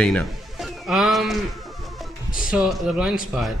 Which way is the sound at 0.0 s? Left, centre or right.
Centre.